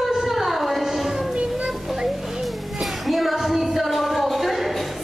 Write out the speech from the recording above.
Oszalałeś? Nie masz nic do roboty?